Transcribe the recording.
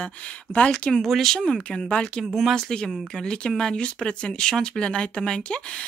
Balkim bo'lishi mumkin, balkim bo'lmasligi mumkin, lekin man 100% ishonch bilan aytamanki.